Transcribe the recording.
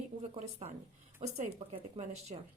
У використанні. Ось цей пакетик в мене ще.